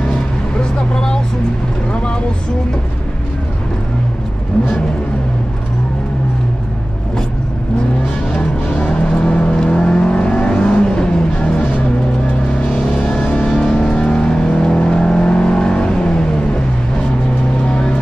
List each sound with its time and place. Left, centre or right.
0.6 s vehicle: centre
8.7 s vehicle: centre
11.3 s music: left
12.6 s vehicle: left
17.6 s vehicle: left